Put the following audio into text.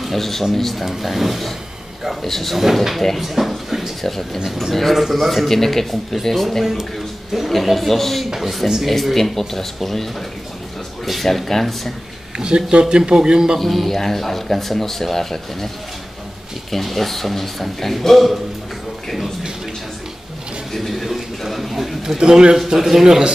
Esos son instantáneos. Esos son TT. Se retiene con este. Se tiene que cumplir este. Que los dos estén, es tiempo transcurrido. Que se alcancen. Héctor, tiempo guión bajo. Y alcanzando se va a retener. Y que esos son instantáneos. Que nos dé chance de meter un enclavamiento. Tráete doble.